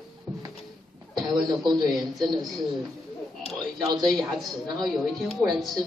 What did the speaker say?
台湾的工作人员真的是我咬着牙齿，然后有一天忽然吃。